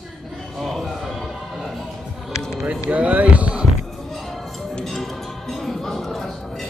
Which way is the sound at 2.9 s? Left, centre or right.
Right.